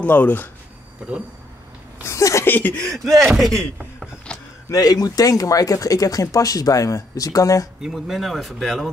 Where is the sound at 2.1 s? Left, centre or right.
Left.